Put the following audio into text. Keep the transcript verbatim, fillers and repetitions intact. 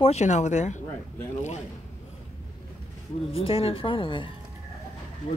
Fortune over there. Right, Vanna White. What is this? Stand in front of it. What